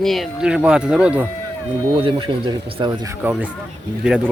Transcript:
Ні, дуже багато народу. Не було де машину даже поставити, шукав десь біля дороги.